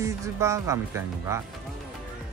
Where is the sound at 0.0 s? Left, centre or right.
Centre.